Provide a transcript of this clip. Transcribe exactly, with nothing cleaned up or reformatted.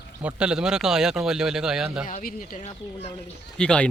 മുട്ടല്ല, ഇതുമാരെ കായാക്കണം. വലിയ വലിയ കായ എന്താ? ആ വിരിഞ്ഞിട്ടാണ് ആ പൂവുണ്ടാവണത്. ഈ കായ.